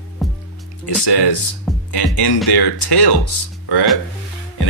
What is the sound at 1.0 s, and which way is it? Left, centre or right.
Speech, left.